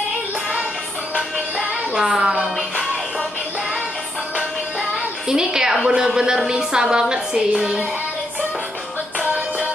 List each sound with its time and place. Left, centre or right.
2.0 s a woman's voice: centre
4.9 s a sound: centre
5.8 s speech: right
6.0 s a woman's voice: centre